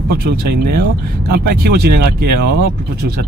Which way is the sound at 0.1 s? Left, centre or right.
Right.